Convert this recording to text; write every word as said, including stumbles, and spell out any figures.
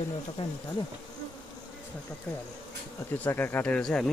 टक्कै निकाल्यो, टक्कै हाल्यो। त्यो चक्का काटेर चाहिँ हामी।